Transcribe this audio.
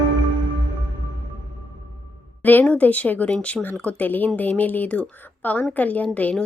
రేణు దేశాయ్ గురించి మనకు తెలియందేమీ లేదు. పవన్ కళ్యాణ్ రేణు.